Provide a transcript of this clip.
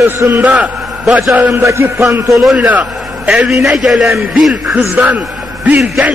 Yarısında bacağındaki pantoloyla evine gelen bir kızdan, bir genç.